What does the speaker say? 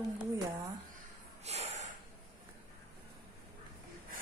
Tunggu ya.